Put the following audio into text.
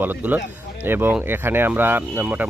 বলদগুলো। এবং এখানে আমরা মোটামুটি।